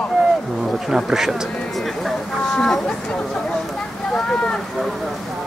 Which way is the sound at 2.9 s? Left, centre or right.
Centre.